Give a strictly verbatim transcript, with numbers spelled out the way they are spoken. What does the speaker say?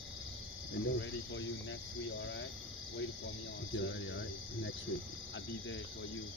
I know. Ready for you next week, alright? Wait for me on Get ready, all right? Next week. I'll be there for you.